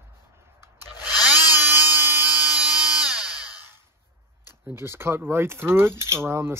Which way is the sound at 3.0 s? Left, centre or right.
Centre.